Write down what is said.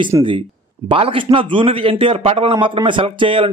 చేసింది. బాలకృష్ణ, జూనియర్ ఎన్టీఆర్ పాటలను మాత్రమే సెలెక్ట్ చేయాలంటూ.